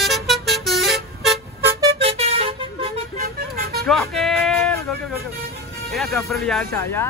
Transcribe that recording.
Gokil, gokil, gokil. Ini ada berlian saya.